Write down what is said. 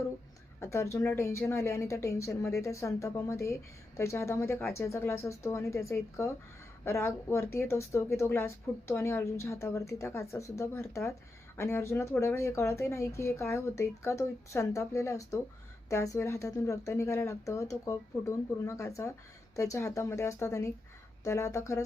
आता अर्जुनला टेन्शन आले आणि त्या टेन्शनमध्ये, त्या संतापामध्ये त्याच्या हातामध्ये काचेचा ग्लास असतो आणि त्याचा इतकं राग वरती येत असतो की तो ग्लास फुटतो आणि अर्जुनच्या हातावरती त्या काचासुद्धा भरतात. आणि अर्जुनला थोडा वेळ हे कळतही नाही की हे काय होतं, इतका तो संतापलेला असतो. त्याच वेळेला हातातून रक्त निघायला लागतं. तो कप फुटून पूर्ण काचा त्याच्या हातामध्ये असतात आणि त्याला आता खरंच.